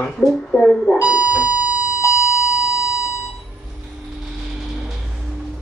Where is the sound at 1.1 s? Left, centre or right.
Right.